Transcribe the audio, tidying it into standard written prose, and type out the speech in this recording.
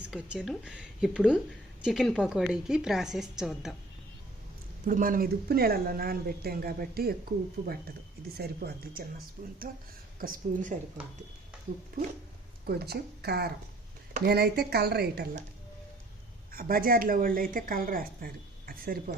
తీసుకొచ్చాను. ఇప్పుడు chicken పకోడీకి process చూద్దాం. ఇప్పుడు మనం ఇది ఉప్పు నీళ్ళల్లో నానబెట్టాం కాబట్టి ఎక్కువ ఉప్పు పట్టదు, ఇది సరిపోద్ది. చిన్న స్పూన్తో ఒక స్పూన్ సరిపోద్ది ఉప్పు, కొంచెం కారం. నేనైతే కలర్ వేయటల్లా, బజార్లో వాళ్ళు అయితే కలర్ వేస్తారు, అది సరిపోద్ది.